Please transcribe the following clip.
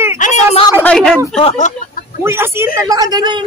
Ano yung mga bayad mo? Uy, as in, talaga ganyan.